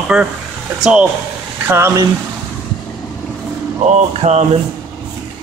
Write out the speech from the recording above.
It's all common. All common.